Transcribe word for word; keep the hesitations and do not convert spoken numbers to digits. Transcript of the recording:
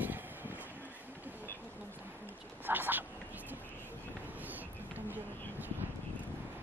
Саша, Саша. Там делать нечего.